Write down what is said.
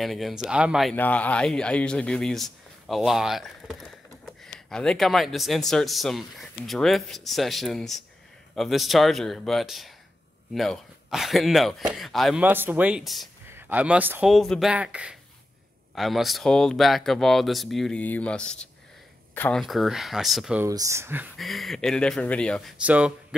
Shenanigans. I might not. I usually do these a lot. I think I might just insert some drift sessions of this Charger, but no. No. I must wait. I must hold back. I must hold back of all this beauty you must conquer, I suppose, in a different video. So,